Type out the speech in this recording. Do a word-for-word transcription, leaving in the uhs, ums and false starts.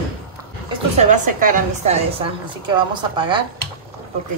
Esto se va a secar, amistades, ¿eh? Así que vamos a apagar porque